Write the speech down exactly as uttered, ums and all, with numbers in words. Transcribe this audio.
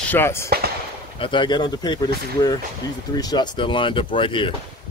Shots. After I got on the paper, this is where these are three shots that lined up right here.